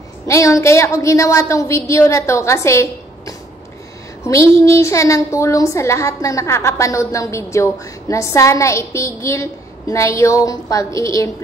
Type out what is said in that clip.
Ngayon, kaya ko ginawa tong video na to kasi humihingi siya ng tulong sa lahat ng nakakapanood ng video na sana itigil na yung pag-i.